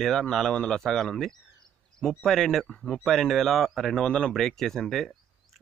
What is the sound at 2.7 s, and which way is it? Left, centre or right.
Speech, centre.